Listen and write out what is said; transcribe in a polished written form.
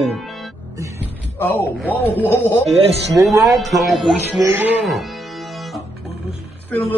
Oh, whoa, whoa, whoa. Oh, slow down, cowboy, slow down. It's been a little.